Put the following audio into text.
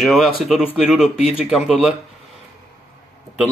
Že jo, já si to jdu v klidu dopít, říkám tohle.